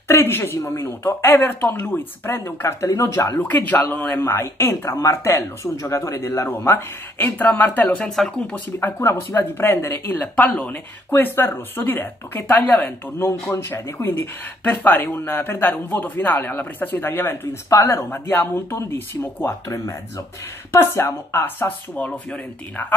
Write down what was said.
13° minuto, Everton Luiz prende un cartellino giallo che giallo non è mai, entra a martello su un giocatore della Roma, entra a martello senza alcuna possibilità di prendere il pallone, questo è il rosso diretto che Tagliavento non concede. Quindi per dare un voto finale alla prestazione di Tagliavento in Spal Roma diamo un tondissimo 4,5. Passiamo a Sassuolo-Fiorentina.